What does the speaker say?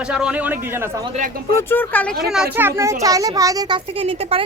আরো অনেক অনেক ডিজাইন আছে আমাদের, একদম প্রচুর কালেকশন আছে, আপনারা চাইলে ভাইদের কাছ থেকে নিতে পারেন।